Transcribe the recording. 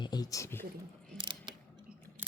HB. 그린.